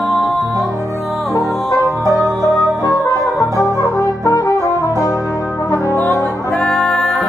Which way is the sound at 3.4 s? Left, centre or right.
Left.